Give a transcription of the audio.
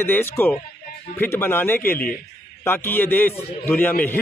देश को फिट बनाने के लिए, ताकि ये देश दुनिया में हिट।